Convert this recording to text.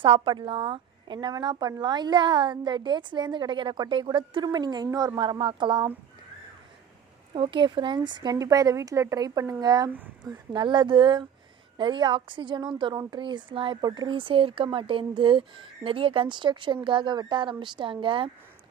சாப்பிடலாம், என்ன வேணால் பண்ணலாம். இல்லை அந்த டேட்ஸ்லேருந்து கிடைக்கிற கொட்டையை கூட திரும்ப நீங்கள் இன்னொரு மரமாக்கலாம். ஓகே ஃப்ரெண்ட்ஸ், கண்டிப்பாக இதை வீட்டில் ட்ரை பண்ணுங்கள், நல்லது. நிறைய ஆக்சிஜனும் தரும் ட்ரீஸ்லாம். இப்போ ட்ரீஸே இருக்க மாட்டேங்குது, நிறைய கன்ஸ்ட்ரக்ஷனுக்காக வெட்ட ஆரம்பிச்சிட்டாங்க.